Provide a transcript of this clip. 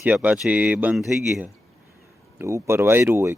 થયા પાછી બંધ થઈ ગઈ છે. ઉપર વાયરું હોય.